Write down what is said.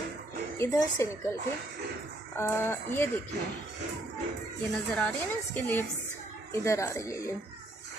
इधर से निकल के ये देखें, ये नज़र आ रही है ना, इसके लीव्स इधर आ रही है ये।